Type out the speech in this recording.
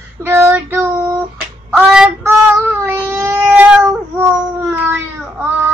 Do I believe my.